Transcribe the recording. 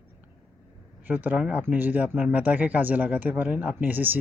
সুতরাং আপনি যদি আপনার মেধাকে কাজে লাগাতে পারেন, আপনি এসএসসি।